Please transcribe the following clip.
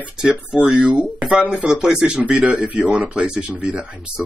Tip for you. And finally, for the PlayStation Vita, if you own a PlayStation Vita, I'm so